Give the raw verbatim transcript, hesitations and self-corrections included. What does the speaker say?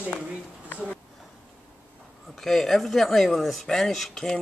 Okay, evidently when the Spanish came